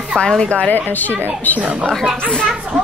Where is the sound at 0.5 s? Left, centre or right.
Left.